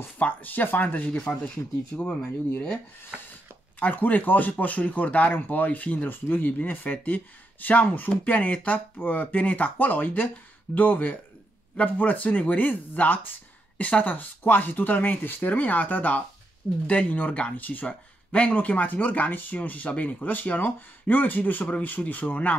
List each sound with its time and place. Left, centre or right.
0.2 s speech: left
1.0 s speech: centre
3.8 s speech: left